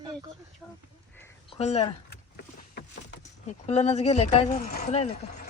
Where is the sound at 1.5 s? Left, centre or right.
Left.